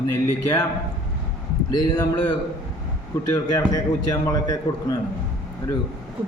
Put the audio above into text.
നെല്ലിക്ക ഡെയിലി നമ്മൾ കുട്ടികൾക്ക് ഇടയ്ക്കൊക്കെ ഉച്ചയാകുമ്പോഴൊക്കെ കൊടുക്കണതാണ് ഒരു.